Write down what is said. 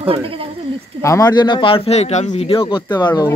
আমার জন্য পারফেক্ট, আমি ভিডিও করতে পারবো।